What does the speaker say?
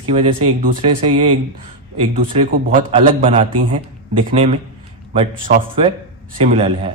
की वजह से एक दूसरे से ये एक दूसरे को बहुत अलग बनाती हैं दिखने में, but software similar है।